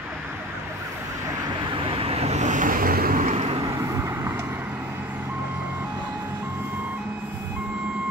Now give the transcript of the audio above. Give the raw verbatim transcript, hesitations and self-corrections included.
(no speech)